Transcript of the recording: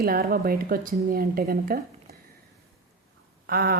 larva బయటకు వచ్చింది అంటే కనుక ఆ